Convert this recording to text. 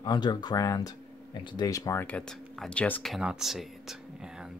100 grand in today's market, I just cannot see it. And